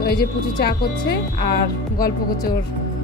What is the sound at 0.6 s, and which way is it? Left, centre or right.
Speech, left.